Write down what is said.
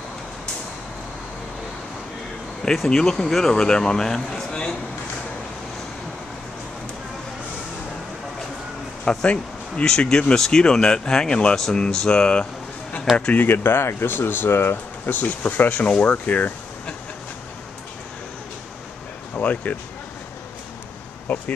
Nathan, you looking good over there, my man. Thanks, man. I think you should give mosquito net hanging lessons after you get back. This is professional work here. I like it. Oh,